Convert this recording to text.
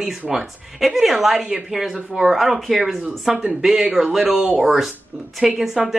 Least once. If you didn't lie to your parents before, I don't care if it's something big or little or taking something.